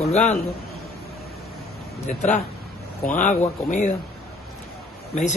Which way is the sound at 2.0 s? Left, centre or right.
Left.